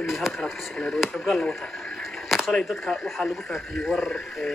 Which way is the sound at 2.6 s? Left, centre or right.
Centre.